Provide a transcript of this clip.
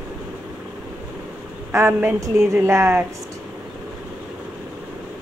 I am mentally relaxed.